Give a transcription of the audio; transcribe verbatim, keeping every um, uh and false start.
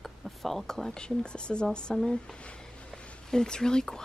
A fall collection, because this is all summer. And it's really quiet.